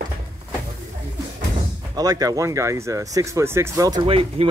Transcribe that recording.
I like that one guy. He's a 6'6" welterweight. He